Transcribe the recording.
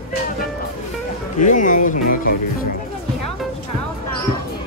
不用啊，为什么要考虑一下？这个你还要搭。